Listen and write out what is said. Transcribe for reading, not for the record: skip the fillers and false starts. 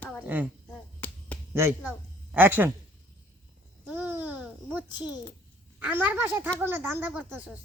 হ্যাঁ। যাই। লও। অ্যাকশন। বুঝছি, আমার বাসায় থাকো না, ধান্দা করতেছস।